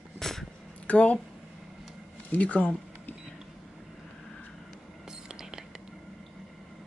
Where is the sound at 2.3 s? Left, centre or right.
Left.